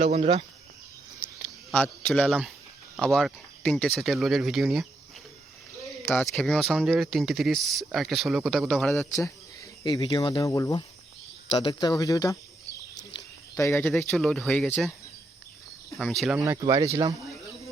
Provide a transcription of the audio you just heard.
Hello বন্ধুরা, আজ চলে এলাম আবার তিনটে সেটের লোডের ভিডিও নিয়ে। তা আজ খেপিমা সাউন্ডের 3:30 একটা 16 কোথাও কোথাও ভাড়া যাচ্ছে, এই ভিডিওর মাধ্যমে বলবো। তা দেখতে থাকো ভিডিওটা। তাই গাড়িটা দেখছো লোড হয়ে গেছে, আমি ছিলাম না, একটু বাইরে ছিলাম।